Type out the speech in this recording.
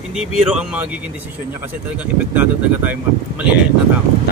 Hindi biro ang magiging desisyon niya kasi talagang epektado talaga tayo mga maliliit na tao.